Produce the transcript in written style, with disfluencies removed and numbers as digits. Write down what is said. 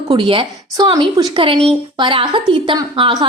கூடிய சுவாமி புஷ்கரணி, வராக தீர்த்தம், ஆகா.